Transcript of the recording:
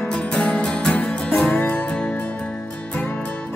(no speech)